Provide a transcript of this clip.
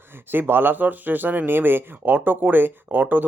সেই বালাসোর স্টেশনে নেমে অটো করে অটো।